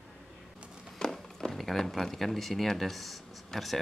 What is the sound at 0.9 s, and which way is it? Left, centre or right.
Speech, centre.